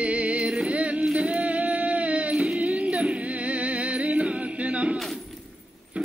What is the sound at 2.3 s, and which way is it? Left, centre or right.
Music, right.